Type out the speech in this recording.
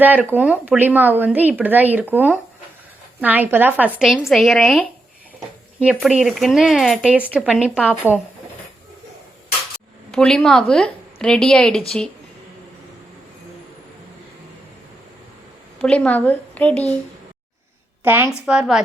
தான் இருக்கும். புளி மாவு வந்து இப்படி தான் இருக்கும். நான் இப்போ தான் ஃபஸ்ட் டைம் செய்கிறேன். எப்படி இருக்குன்னு டேஸ்ட்டு பண்ணி பார்ப்போம். புளி மாவு ரெடி ஆயிடுச்சு. புளி மாவு ready. Thanks for watching.